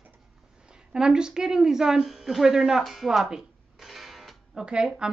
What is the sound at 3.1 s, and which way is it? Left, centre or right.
Music, centre.